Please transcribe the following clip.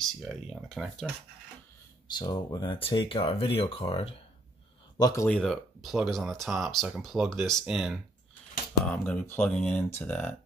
PCIe on the connector. So we're going to take our video card. Luckily, the plug is on the top, so I can plug this in. I'm going to be plugging it into that.